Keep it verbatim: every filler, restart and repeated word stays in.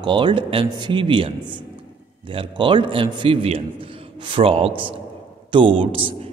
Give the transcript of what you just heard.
Called amphibians. They are called amphibians. Frogs, toads.